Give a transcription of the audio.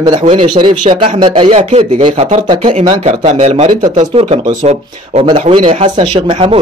Madaxweyne Shariif Sheekh Axmed ayaa ka digay khatarta ka imaan karta meelmarinta dastuurkan cusub oo Madaxweyne Xasan Sheekh Maxamuud.